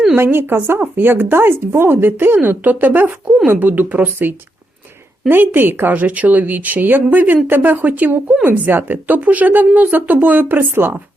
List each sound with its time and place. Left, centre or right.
0.2 s speech: right